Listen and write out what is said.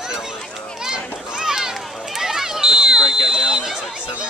Tail is 185. But you break that down, that's like 7.